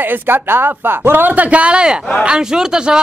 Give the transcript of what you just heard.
Iska dhaafa. War horta kaalaya canshuurta.